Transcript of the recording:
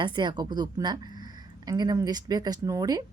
ಜಾಸ್ತಿ ಹಾಕೋಬೋದು ಉಪ್ಪನ್ನ. ಹಂಗೆ ನಮ್ಗೆ ಎಷ್ಟು ಬೇಕಷ್ಟು ನೋಡಿ.